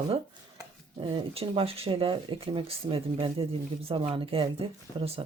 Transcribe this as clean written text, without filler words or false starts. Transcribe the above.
İçine başka şeyler eklemek istemedim ben. Dediğim gibi zamanı geldi. Pırasa.